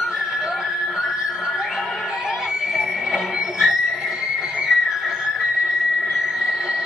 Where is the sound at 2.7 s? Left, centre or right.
Centre.